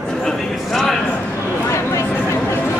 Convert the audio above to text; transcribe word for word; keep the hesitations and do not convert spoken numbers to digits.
I think it's time.